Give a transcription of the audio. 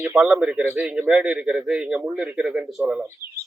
இங்கே பள்ளம் இருக்கிறது, இங்கே மேடு இருக்கிறது, இங்கே முள் இருக்கிறது என்று சொல்லலாம்.